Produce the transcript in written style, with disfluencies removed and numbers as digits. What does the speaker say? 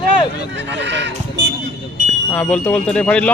হ্যাঁ, বলতে বলতে রেফারি।